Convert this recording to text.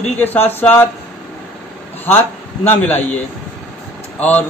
के साथ साथ हाथ ना मिलाइए। और।